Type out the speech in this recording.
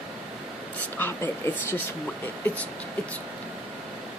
Stop it. It's just, it's.